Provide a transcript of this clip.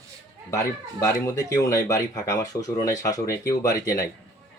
বাড়ির মধ্যে কেউ নাই, বাড়ি ফাঁকা, আমার শ্বশুরও নাই, শাশুড়ি নাই, কেউ বাড়িতে নাই।